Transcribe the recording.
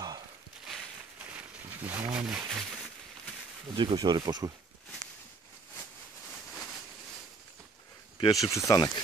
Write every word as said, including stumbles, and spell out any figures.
Uśmiechamy się. Gdzie kosiory poszły? Pierwszy przystanek.